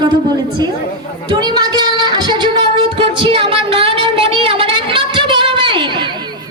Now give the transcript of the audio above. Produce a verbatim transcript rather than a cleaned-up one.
কথা বলেছি। টুনিমাকে আসার জন্য অনুরোধ করছি, আমার নয়নের মণি, আমার একমাত্র বড় মেয়ে।